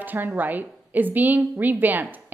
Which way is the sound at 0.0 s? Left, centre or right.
Right.